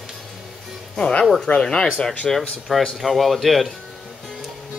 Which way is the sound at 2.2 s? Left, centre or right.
Centre.